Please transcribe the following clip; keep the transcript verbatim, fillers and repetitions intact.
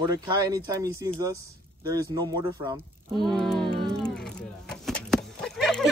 Mordecai, anytime he sees us, there is no more to frown. Mm.